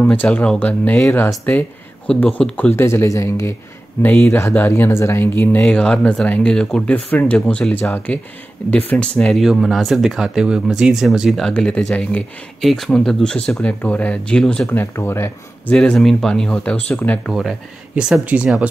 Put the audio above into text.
में चल रहा होगा, नए रास्ते खुद ब खुद खुलते चले जाएंगे, नई राहदारियाँ नज़र आएंगी, नए गार नज़र आएंगे, जो को डिफरेंट जगहों से ले जाके डिफरेंट सिनेरियो मनाजिर दिखाते हुए मज़ीद से मज़ीद आगे लेते जाएंगे। एक समुंदर दूसरे से कनेक्ट हो रहा है, झीलों से कनेक्ट हो रहा है, ज़ेर ज़मीन पानी होता है उससे कनेक्ट हो रहा है। ये सब चीज़ें आपस।